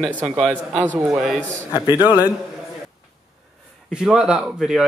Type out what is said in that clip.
Next time, guys, as always, happy Doeling! If you like that video,